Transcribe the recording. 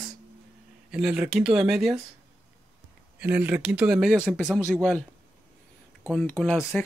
En el requinto de medias, en el requinto de medias empezamos igual, con la sexta.